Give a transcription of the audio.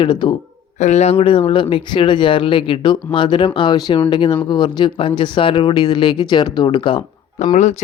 എടുത്തു. എല്ലാം കൂടി നമ്മൾ മിക്സിയുടെ ജാറിലേക്ക് ഇട്ടു. മധുരം ആവശ്യമുണ്ടെങ്കിൽ നമുക്ക് കുറച്ച് പഞ്ചസാര കൂടി ഇതിലേക്ക് ചേർത്ത് കൊടുക്കാം. നമ്മൾ.